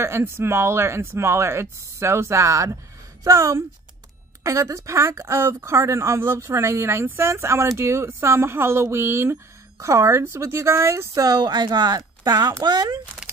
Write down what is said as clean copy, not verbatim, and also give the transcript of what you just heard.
And smaller and smaller. It's so sad. So I got this pack of card and envelopes for 99 cents. I want to do some Halloween cards with you guys. So I got that one.